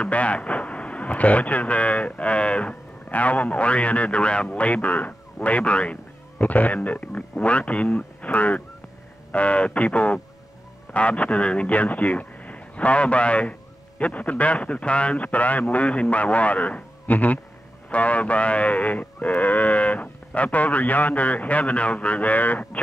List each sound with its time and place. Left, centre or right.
0.0 s a man's voice: centre